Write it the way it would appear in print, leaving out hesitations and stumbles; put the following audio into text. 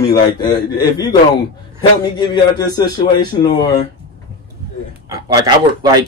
Me like that. If you gonna help me get me out this situation, or like I work, like.